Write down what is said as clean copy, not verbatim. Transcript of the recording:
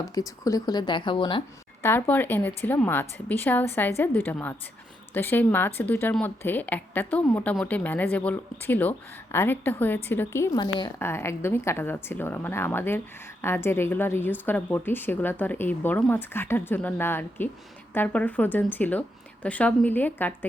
কিছু খুলে খুলে দেখাবো না। তারপর এনেছিল মাছ, বিশাল সাইজের দুইটা মাছ। তো সেই মাছ দুইটার মধ্যে একটা তো মোটামুটি ম্যানেজেবল ছিল, আরেকটা হয়েছিল কি মানে একদমই কাটা যাচ্ছিল না। মানে আমাদের যে রেগুলার ইউজ করা বটি সেগুলো তো আর এই বড় মাছ কাটার জন্য না আর কি। তারপরে ফ্রোজেন ছিল। তো সব মিলিয়ে কাটতে।